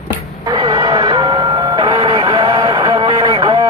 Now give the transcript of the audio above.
Mini.